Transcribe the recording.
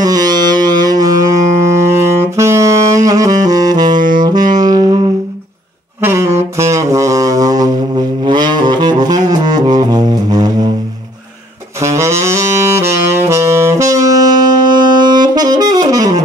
(no speech)